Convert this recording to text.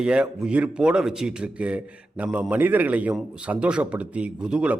உயிர்ப்போட வச்சிக்கிட்டு இருக்கு. நம்ம மனிதர்களையும் சந்தோஷப்படுத்தி குதூகல.